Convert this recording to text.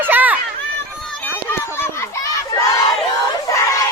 ভাষা।